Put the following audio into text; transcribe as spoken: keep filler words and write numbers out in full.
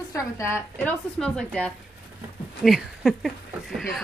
Let's start with that. It also smells like death. Yeah. Just in case.